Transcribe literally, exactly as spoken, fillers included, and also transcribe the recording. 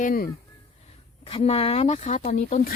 นคะน้านะคะ ตอนนี้ต้น